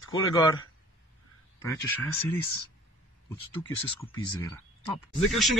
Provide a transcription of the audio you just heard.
Takole gor, pa rečeš, a ja, saj res, od tukaj vse skupaj izvira. Top. Zdaj, kakšnega